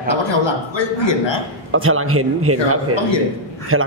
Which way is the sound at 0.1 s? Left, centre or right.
Left.